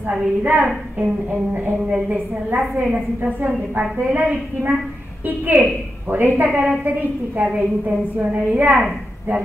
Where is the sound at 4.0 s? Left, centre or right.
Centre.